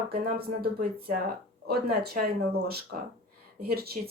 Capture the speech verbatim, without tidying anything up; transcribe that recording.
Нам знадобиться одна чайна ложка гірчиці.